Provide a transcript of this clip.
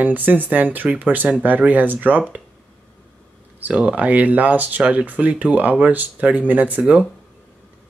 And since then 3% battery has dropped. So I last charged it fully 2 hours 30 minutes ago.